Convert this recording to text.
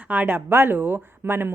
ఆ డబ్బాలో మనము.